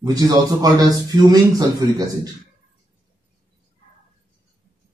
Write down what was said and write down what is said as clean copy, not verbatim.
which is also called as fuming sulfuric acid.